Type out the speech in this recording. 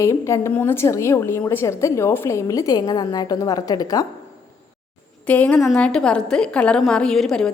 2-3 ചെറിയ ഉള്ളിയും കൂടെ ചേർത്ത് ലോ ഫ്ലെയിമിൽ തേങ്ങ നന്നായിട്ടൊന്ന് വറുത്തെടുക്കാം. തേങ്ങ നന്നായിട്ട് വറുത്ത് കളറ് മാറി ഈ ഒരു പരുവത്തിൽ.